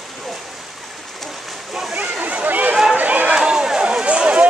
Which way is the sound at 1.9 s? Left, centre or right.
Right.